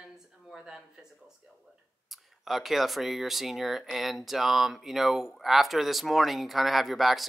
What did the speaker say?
More than physical skill would. Kayla, for you, you're a senior, and you know, after this morning, you kind of have your backs